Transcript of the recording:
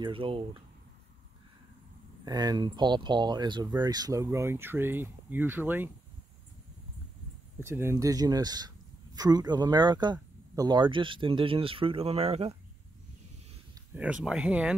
Years old. And pawpaw is a very slow growing tree, usually. It's an indigenous fruit of America, the largest indigenous fruit of America. There's my hand.